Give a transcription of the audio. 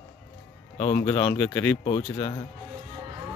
अब हम ग्राउंड के करीब पहुंच रहे हैं।